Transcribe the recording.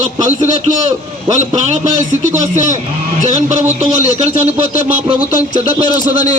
Pulse రేట్లు వాళ్ళు ప్రాణాపాయ స్థితికి వస్తే జగన్ ప్రభుత్వం వాళ్ళు ఎక్కడ చనిపోతే మా ప్రభుత్వం చెడ్డ పేరు వస్తుందని.